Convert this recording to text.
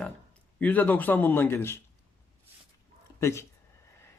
Yani %90 bundan gelir. Peki.